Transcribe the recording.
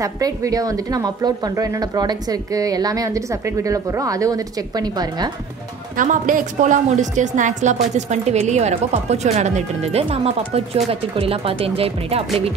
Separate video வந்துட்டு நம்ம upload பண்ணுறோம். என்னென்ன ப்ராடக்ட்ஸ் இருக்குது எல்லாமே வந்துட்டு செப்பரேட் வீடியோவில் போடுறோம். அது வந்துட்டு செக் பண்ணி பாருங்கள். நம்ம அப்படியே எக்ஸ்போலாம் முடிச்சுட்டு ஸ்நாக்ஸ்லாம் பர்ச்சேஸ் பண்ணிட்டு வெளியே வரப்போ பப்பட் ஷோ நடந்துட்டு இருந்தது. நம்ம பப்பட் ஷோ கத்திரிக்கோடிலாம் பார்த்து என்ஜாய் பண்ணிவிட்டு அப்படியே வீட்டுக்கு.